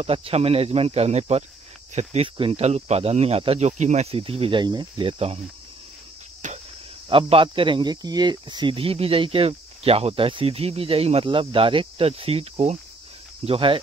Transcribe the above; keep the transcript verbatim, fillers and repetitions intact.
अच्छा मैनेजमेंट करने पर छत्तीस क्विंटल उत्पादन नहीं आता, जो कि मैं सीधी बिजाई में लेता हूँ। अब बात करेंगे कि ये सीधी बिजाई के क्या होता है। सीधी बिजाई मतलब डायरेक्ट सीड को जो है।